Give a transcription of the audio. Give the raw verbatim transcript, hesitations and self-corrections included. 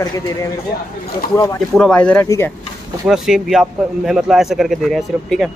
करके दे रहे हैं मेरे को। ये पूरा ये पूरा वाइजर है, ठीक है, तो पूरा सेम भी आपका मैं मतलब ऐसा करके दे रहे हैं सिर्फ, ठीक है।